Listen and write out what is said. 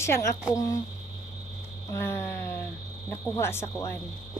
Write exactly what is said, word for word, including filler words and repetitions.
Siyang akong uh, nakuha sa kuan.